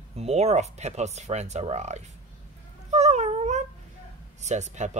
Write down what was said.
More of Peppa's friends arrive. Hello, everyone, says Peppa.